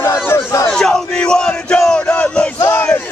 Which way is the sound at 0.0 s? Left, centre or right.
Left.